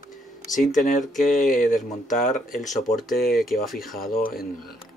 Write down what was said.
sin tener que desmontar el soporte que va fijado en